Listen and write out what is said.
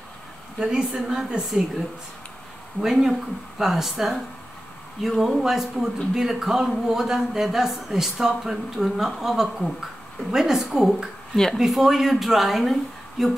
There is another secret. When you cook pasta, you always put a bit of cold water that does stop to not overcook. When it's cooked, before you drain, you